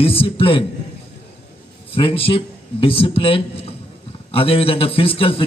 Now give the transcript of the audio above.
Discipline, friendship, discipline, అదేవిధంగా physical.